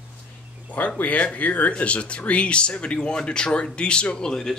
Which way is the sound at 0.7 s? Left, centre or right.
Left.